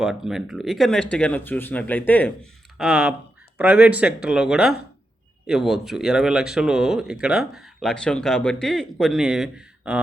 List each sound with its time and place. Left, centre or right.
0.0 s speech: centre